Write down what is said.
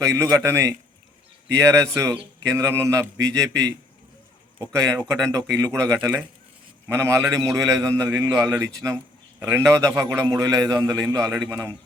ఇల్లు కట్టని టీఆర్ఎస్ కేంద్రంలో ఉన్న బీజేపీ ఒక్కటంటే ఒక ఇల్లు కూడా కట్టలే. మనం ఆల్రెడీ 3500 ఇల్లు ఆల్రెడీ ఇచ్చినాం. రెండవ దఫా కూడా 3500 ఇల్లు ఆల్రెడీ మనం.